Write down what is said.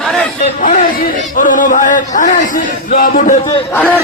অরুণ ভাই রব উঠেছে।